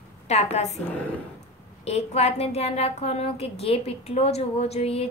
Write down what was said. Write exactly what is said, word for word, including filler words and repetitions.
ટાંકા સીવવાનું. એક વાતને ધ્યાન રાખવાનું કે ગેપ એટલો જ હોવો જોઈએ.